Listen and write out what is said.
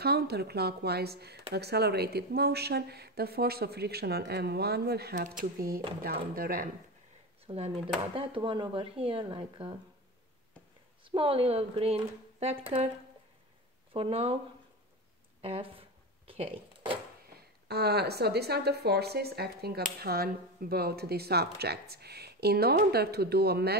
Counterclockwise accelerated motion, the force of friction on M1 will have to be down the ramp. So let me draw that one over here like a small little green vector for now, Fk. So these are the forces acting upon both these objects. In order to do a